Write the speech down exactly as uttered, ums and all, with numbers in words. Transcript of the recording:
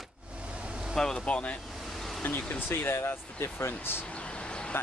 Lower the bonnet, and you can see there, that's the difference. That